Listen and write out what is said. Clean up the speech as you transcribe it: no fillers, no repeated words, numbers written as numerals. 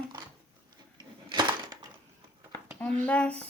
Ondan.